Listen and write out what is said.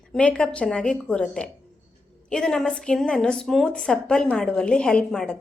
Makeup ಚೆನ್ನಾಗಿ ಕೂರುತ್ತೆ. ಇದು ನಮ್ಮ ಸ್ಕಿನ್ನನ್ನು ಸ್ಮೂತ್, ಸಪ್ಪಲ್ ಮಾಡುವಲ್ಲಿ ಹೆಲ್ಪ್ ಮಾಡುತ್ತೆ.